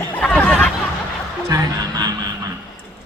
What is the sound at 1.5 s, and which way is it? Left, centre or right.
Music, right.